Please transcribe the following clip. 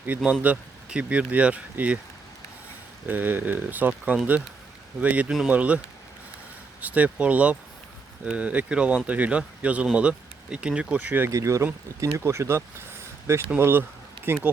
İdmandaki bir diğer iyi safkandı ve 7 numaralı Stay for Love ekür avantajıyla yazılmalı. İkinci koşuya geliyorum. İkinci koşuda 5 numaralı King of